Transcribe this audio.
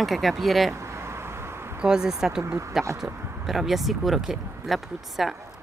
Anche capire cosa è stato buttato, però vi assicuro che la puzza.